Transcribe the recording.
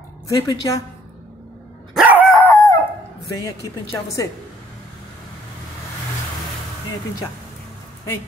Vem pentear. Vem aqui pentear você. Vem aí pentear. Vem.